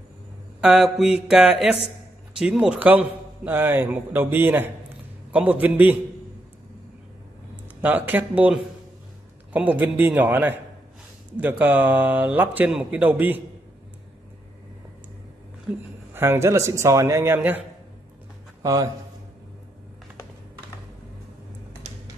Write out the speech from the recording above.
AQKS 910. Đây, một đầu bi này, có một viên bi. Đó, Catball có một viên bi nhỏ này, được lắp trên một cái đầu bi. Hàng rất là xịn sò nha anh em nhé. Rồi.